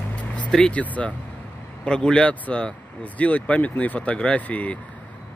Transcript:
Встретиться, прогуляться, сделать памятные фотографии.